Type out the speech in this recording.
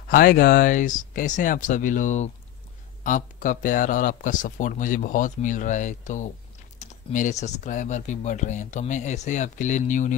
Hi guys, कैसे हैं आप सभी लोग। आपका प्यार और आपका सपोर्ट मुझे बहुत मिल रहा है, तो मेरे सब्सक्राइबर भी बढ़ रहे हैं। तो मैं ऐसे ही आपके लिए न्यू न्यू।